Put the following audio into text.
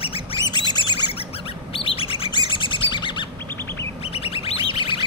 (no speech)